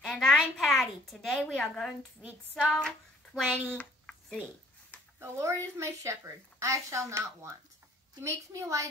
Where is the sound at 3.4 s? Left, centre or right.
Right.